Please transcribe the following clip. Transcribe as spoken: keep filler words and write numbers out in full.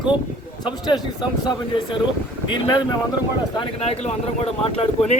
Sub station శంకుస్థాపన చేశారు. దీని మీద మేమందరం కూడా, స్థానిక నాయకులు అందరం కూడా మాట్లాడుకొని.